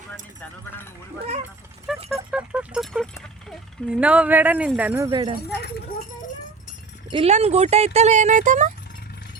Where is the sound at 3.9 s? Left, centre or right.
Centre.